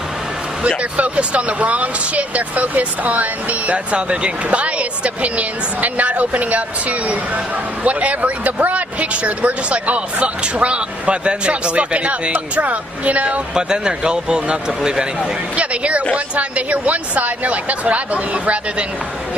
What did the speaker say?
But they're focused on the wrong shit. They're focused on the That's how they get in control. Biased opinions and not opening up to whatever, the broad picture. We're just like, oh, fuck Trump. But then they believe Trump's fucking anything. up. Fuck Trump, you know? But then they're gullible enough to believe anything. Yeah, they hear it one time, they hear one side, and they're like, that's what I believe, rather than